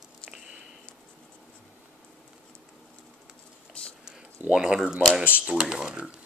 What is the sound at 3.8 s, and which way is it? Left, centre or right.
Whispering, left.